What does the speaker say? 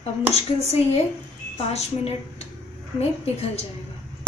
अब मुश्किल से ये 5 मिनट में पिघल जाएगा।